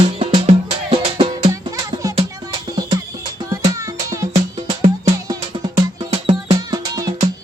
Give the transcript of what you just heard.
జెండా చేతుల పట్టి కదిలిపోదామే.